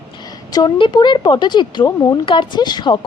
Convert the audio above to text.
চণ্ডীপুরের পটচিত্র মন কাড়ছে।